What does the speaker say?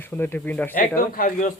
সুন্দর একটা প্রিন্ট আসছে। একদম খাস গৃহস্থ।